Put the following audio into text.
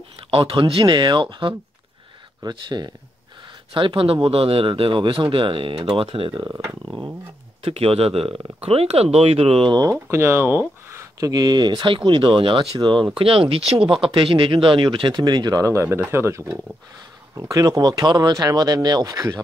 던지네요. 그렇지. 사리 판단 못하는 애를 내가 왜 상대하니? 너 같은 애들은. 응? 특히 여자들. 그러니까 너희들은, 그냥, 저기, 사기꾼이든 양아치든 그냥 네 친구 밥값 대신 내준다는 이유로 젠틀맨인 줄 아는 거야. 맨날 태워다 주고. 그래놓고 뭐 결혼을 잘못했네. 그.